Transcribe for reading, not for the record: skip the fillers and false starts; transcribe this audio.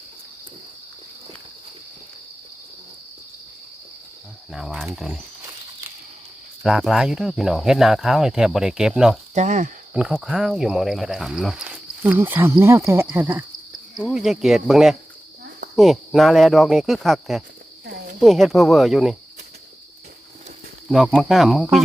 หน้าหวานตัวนี้ หลากหลายอยู่เด้อพี่น้องเฮ็ดนาขาวนี่แทบบ่ได้เก็บเนาะ จ้า เป็นขาวๆอยู่หมองใดก็ได้เนาะ สามแนวแท้ขนาด อู้ยายเกดเบิ่งแน่นี่นาแลดอกนี่คือคักแท้นี่เฮ็ดเพอเวอร์อยู่นี่ ดอกมะงามมันก็